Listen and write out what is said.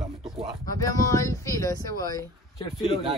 La metto qua. Abbiamo il filo, se vuoi. C'è il filo. Sì, dai.